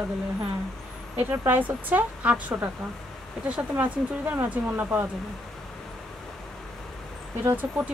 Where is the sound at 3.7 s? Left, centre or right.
Right.